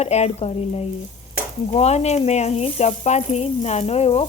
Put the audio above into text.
Add કરી લઈએ. ગોળને મેં અહીં ચપ્પાથી નાનો એવો